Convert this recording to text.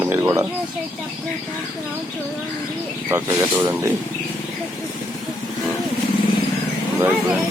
మీరు కూడా చక్కగా చూడండి. Bye friends.